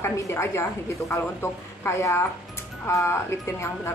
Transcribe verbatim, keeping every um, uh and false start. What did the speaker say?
Bibir aja gitu. Kalau untuk kayak uh, lip tint yang benar.